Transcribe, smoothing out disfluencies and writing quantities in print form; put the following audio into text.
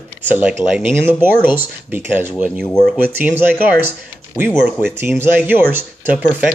Select Lightning in the Bortles, because when you work with teams like ours, we work with teams like yours to perfect.